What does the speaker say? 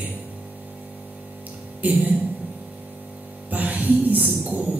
Amen. But he is God.